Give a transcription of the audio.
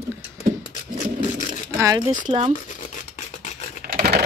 আর দিছিলাম।